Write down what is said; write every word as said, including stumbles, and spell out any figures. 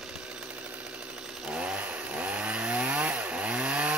(no speech)